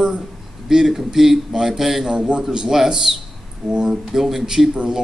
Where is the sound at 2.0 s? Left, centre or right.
Right.